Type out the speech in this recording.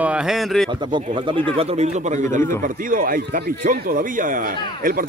A Henry. Falta poco, faltan 24 minutos para que finalice el partido. Ahí está Pichón todavía. El partido.